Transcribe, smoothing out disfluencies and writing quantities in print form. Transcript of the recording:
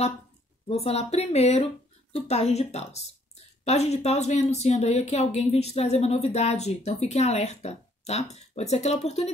Vou falar primeiro do Pajem de Paus. Pajem de Paus vem anunciando aí que alguém vem te trazer uma novidade, então fiquem alerta, tá? Pode ser aquela oportunidade.